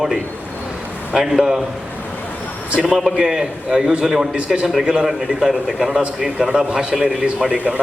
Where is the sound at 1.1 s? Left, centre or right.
Centre.